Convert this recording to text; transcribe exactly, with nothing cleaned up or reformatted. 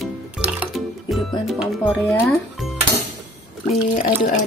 Hidupkan kompor ya. Diaduk-aduk.